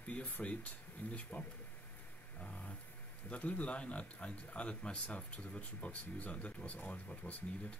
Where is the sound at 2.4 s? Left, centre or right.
Left.